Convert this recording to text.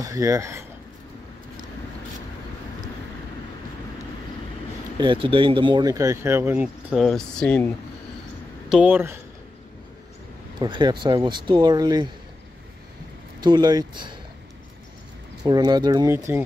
Yeah. Yeah, today in the morning I haven't seen Thor. Perhaps I was too early, too late for another meeting.